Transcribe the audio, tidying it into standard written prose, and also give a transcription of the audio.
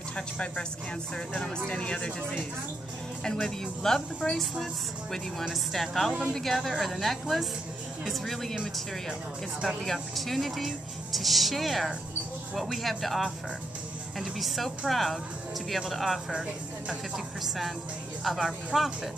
Touched by breast cancer than almost any other disease. And whether you love the bracelets, whether you want to stack all of them together or the necklace, is really immaterial. It's about the opportunity to share what we have to offer and to be so proud to be able to offer a 50% of our profits.